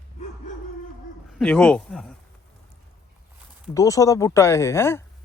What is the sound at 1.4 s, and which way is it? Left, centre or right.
Speech, centre.